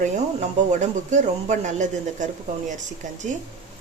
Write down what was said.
நம்ம உடம்புக்கு ரொம்ப நல்லது இந்த கருப்பு கவுனி அரிசி கஞ்சி.